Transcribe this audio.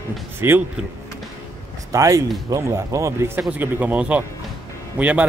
Filtro. Style. Vamos lá, vamos abrir. Você conseguiu abrir com a mão só? Mulher Maravilha.